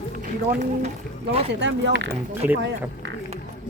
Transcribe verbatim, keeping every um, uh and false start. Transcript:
พี่โดนเราก็เสียแต้มเดียว ชมคลิปครับ